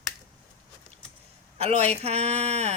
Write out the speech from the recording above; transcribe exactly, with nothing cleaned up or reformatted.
อร่อยค่ะ